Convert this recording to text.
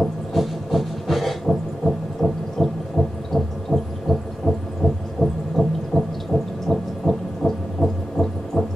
(no speech)